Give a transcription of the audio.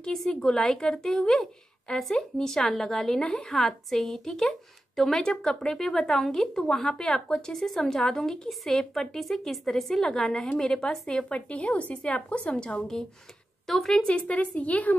किसी गोलाई करते हुए ऐसे निशान लगा लेना है हाथ से ही, ठीक है। तो मैं जब कपड़े पे बताऊंगी तो वहाँ पे आपको अच्छे से समझा दूंगी कि सेप पट्टी से किस तरह से लगाना है। मेरे पास सेप पट्टी है, उसी से आपको समझाऊंगी। तो फ्रेंड्स इस तरह से ये हम।